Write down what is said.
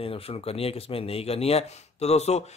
Investment करनी है, किसमें नहीं करनी है। तो दोस्तों।